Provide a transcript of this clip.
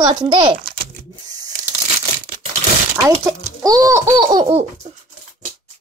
같은데 아이템, 오오오오.